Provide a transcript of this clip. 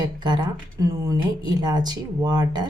చక్కెర, నూనె, ఇలాచి, వాటర్.